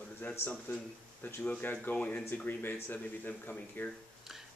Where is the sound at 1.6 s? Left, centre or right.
Left.